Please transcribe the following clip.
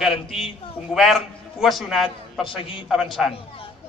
Garantir un govern cohesionat per seguir avançant.